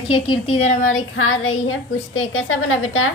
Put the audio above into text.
देखिए कीर्ति इधर हमारी खा रही है, पूछते हैं कैसा बना बेटा।